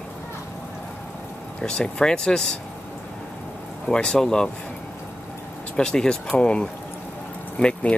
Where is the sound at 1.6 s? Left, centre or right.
Centre.